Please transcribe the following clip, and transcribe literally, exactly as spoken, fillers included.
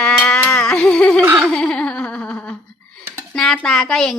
หน้าตาก็อย่าง